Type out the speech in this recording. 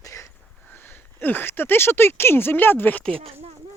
Ух, та ти що той кінь, земля двихтить. На.